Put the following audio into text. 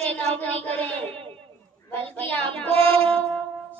नौकरी करें, बल्कि आपको।